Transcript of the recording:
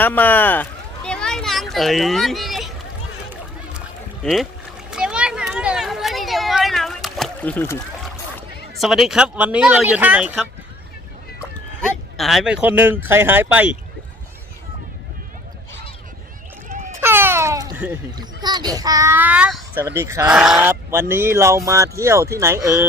ำมา เดี๋ยวว่ายน้ำ เอ้ย เอ๊ะ เดี๋ยวว่ายน้ำเดินเดี๋ยวว่ายน้ำ สวัสดีครับ วันนี้เราอยู่ที่ไหนครับเฮ้ยหายไปคนหนึ่งใครหายไป สวัสดีครับ สวัสดีครับ วันนี้เรามาเที่ยวที่ไหนเอ่